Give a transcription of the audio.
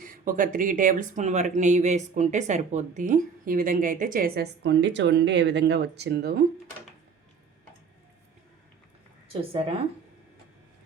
ఒక 3 table spoon వరకు నెయ్యి వేసుకుంటే సరిపోద్ది. ఈ విధంగా అయితే చేసేసుకోండి. చూడండి ఏ విధంగా వచ్చిందో చూసారా.